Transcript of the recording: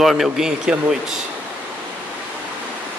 Dorme alguém aqui à noite.